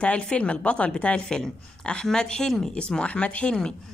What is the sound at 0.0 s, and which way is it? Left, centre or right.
A woman's voice, left.